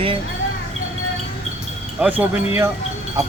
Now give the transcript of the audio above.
अशोभनीय.